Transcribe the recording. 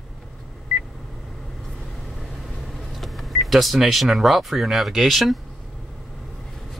Destination and route for your navigation.